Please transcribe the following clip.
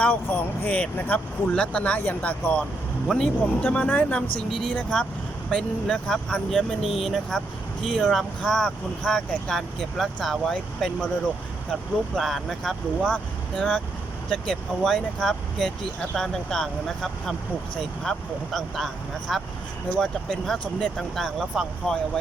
จ้าของเพจนะครับ คุณรัตนยันตากร วันนี้ผมจะมาแนะนำสิ่งดีๆนะครับ เป็นนะครับอัญมณีนะครับ ที่ล้ำค่าคุณค่าแก่การเก็บรักษาไว้เป็นมรดกกับลูกหลานนะครับ หรือว่านะครับจะเก็บเอาไว้นะครับ เกจิอาจารย์ต่างๆนะครับทำปลูกเสกพระผงต่างๆนะครับ ไม่ว่าจะเป็นพระสมเด็จต่างๆ และฝังพลอยเอาไว้